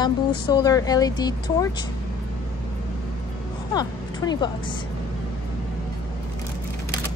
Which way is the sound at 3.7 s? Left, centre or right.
Centre.